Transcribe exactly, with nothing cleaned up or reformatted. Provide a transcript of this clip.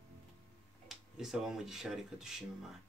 Yesu abahe umugisha, reka dushime Imana.